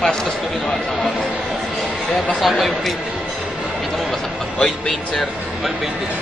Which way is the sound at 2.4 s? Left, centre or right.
Centre.